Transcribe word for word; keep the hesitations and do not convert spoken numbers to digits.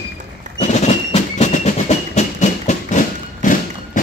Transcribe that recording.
(no speech)